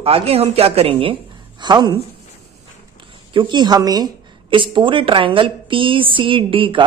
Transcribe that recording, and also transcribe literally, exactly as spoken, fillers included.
आगे हम क्या करेंगे, हम क्योंकि हमें इस पूरे triangle P C D का।